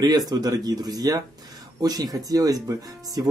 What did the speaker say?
Приветствую, дорогие друзья! Очень хотелось бы сегодня